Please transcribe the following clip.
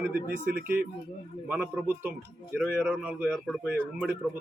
బీసీలకి మన ప్రభుత్వం 2024 ఏర్పడిపోయే ఉమ్మడి ప్రభుత్వం.